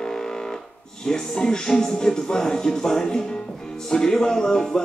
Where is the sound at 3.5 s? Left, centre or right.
Centre.